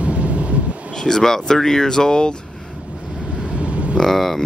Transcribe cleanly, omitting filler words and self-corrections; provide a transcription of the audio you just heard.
She's about 30 years old.